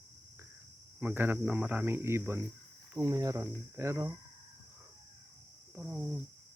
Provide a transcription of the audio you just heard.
Maghanap ng maraming ibon kung meron. Pero parang